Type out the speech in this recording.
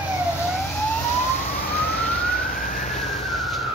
(no speech)